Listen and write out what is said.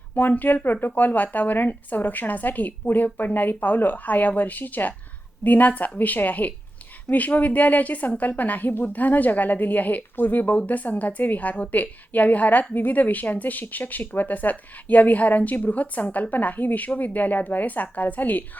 Montreal protocol वातावरण संरक्षणासाठी पुढे पडणारी पावलं हा या वर्षीच्या दिनाचा विषय आहे. विश्वविद्यालयाची संकल्पना ही बुद्धानं जगाला दिली आहे. पूर्वी बौद्ध संघाचे विहार होते. या विहारात विविध विषयांचे शिक्षक शिकवत असत. या विहारांची बृहत संकल्पना ही विश्वविद्यालयाद्वारे साकार झाली.